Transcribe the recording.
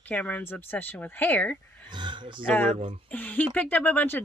Cameron's obsession with hair. This is a weird one. He picked up a bunch of